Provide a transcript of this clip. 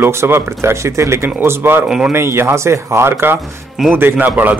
लोकसभा प्रत्याशी थे, लेकिन उस बार उन्होंने यहां से हार का मुंह देखना पड़ा।